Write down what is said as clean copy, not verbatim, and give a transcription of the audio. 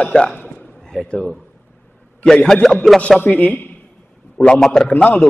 Baca. Itu. Kiai Haji Abdullah Syafi'i, ulama terkenal.